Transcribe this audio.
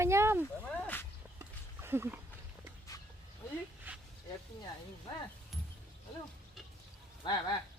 ยอม มา มาอีกแอบกินหญ้าอีกมา มาเร็ว มามา